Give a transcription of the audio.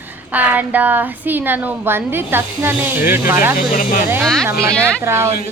And C, ನಾನು ಬಂದಿದ ತಕ್ಷಣನೇ ಇಲ್ಲಿ ಮರ ಬೆಳೆಸಿದ್ದಾರೆ. ನಮ್ಮ ಮನೆ ಹತ್ರ ಒಂದು.